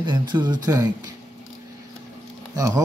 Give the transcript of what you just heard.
Into the tank. I hope.